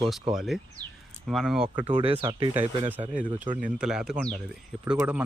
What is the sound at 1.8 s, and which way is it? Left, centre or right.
Speech, centre.